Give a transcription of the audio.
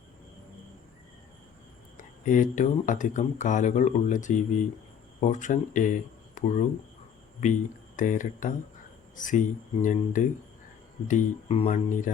ഏറ്റവും അധികം കാലുകൾ ഉള്ള ജീവി? ഓപ്ഷൻ എ പുഴു, ബി തേരട്ട, സി ഞണ്ട്, ഡി മണ്ണിര.